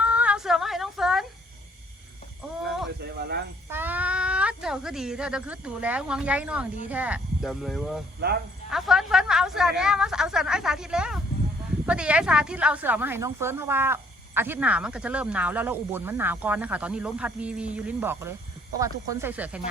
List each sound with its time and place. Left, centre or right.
0.0 s a sound: centre
3.0 s snake: right
3.7 s speech: centre